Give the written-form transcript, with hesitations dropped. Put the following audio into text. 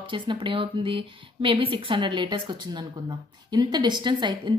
చేసినప్పుడు ఏమవుతుంది? మేబీ 600 లీటర్స్కి వచ్చింది అనుకుందాం. ఇంత డిస్టెన్స్ అయితే.